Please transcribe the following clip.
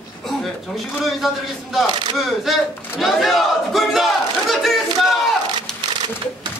네, 정식으로 인사드리겠습니다. 둘, 셋! 안녕하세요, 디코입니다. 잘 부탁드리겠습니다.